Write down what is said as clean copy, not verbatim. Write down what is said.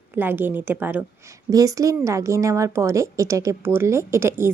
লাগিয়ে নিতে পারো। ভেসলিন লাগিয়ে নেওয়ার পরে এটাকে পরলে এটা।